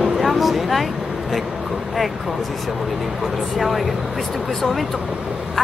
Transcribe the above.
Sì? Andiamo, dai. Ecco. Ecco. Così siamo nell'inquadratura. Siamo in questo momento.